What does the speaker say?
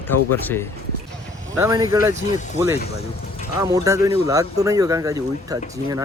થવું પડશે. અમે નીકળ્યા છીએ કોલેજ બાજુ. આ મોઢા જોઈને એવું લાગતું નહીં હોય, કારણ કે હજી ઉઠા જ છીએ.